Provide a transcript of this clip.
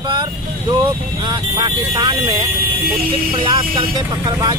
पर जो पाकिस्तान में उत्कृष्ट प्रयास करके पत्थरबाजी।